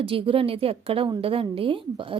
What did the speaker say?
జిగురు అనేది ఎక్కడ ఉండదండి.